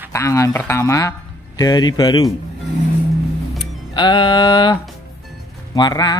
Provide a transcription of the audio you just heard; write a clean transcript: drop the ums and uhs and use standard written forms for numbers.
Tangan pertama dari baru. Warna